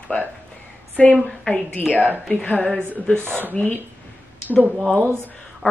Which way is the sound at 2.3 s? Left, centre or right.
Left.